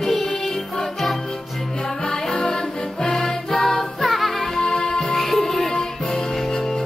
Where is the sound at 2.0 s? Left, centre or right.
Centre.